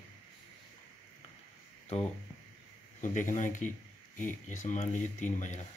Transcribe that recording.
तो देखना है कि ये जैसे मान लीजिए 3 बज रहा है।